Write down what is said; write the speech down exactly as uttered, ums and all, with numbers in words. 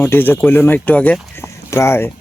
মোটামুটি যে কইলো না একটু আগে প্রায়।